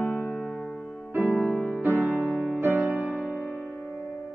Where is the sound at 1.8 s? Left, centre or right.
Right.